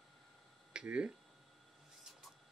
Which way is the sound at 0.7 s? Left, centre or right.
Right.